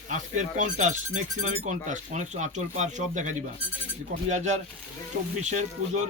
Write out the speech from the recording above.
আজকের কন্ট্রাস্ট, ম্যাক্সিমামই কন্ট্রাস্ট, অনেক আঁচল পার সব দেখা দিবা। 2024-এর পুজোর।